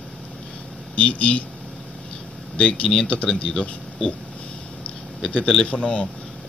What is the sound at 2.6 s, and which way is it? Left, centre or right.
Speech, left.